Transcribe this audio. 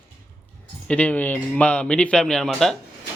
ఇది మా mini family అనమాట.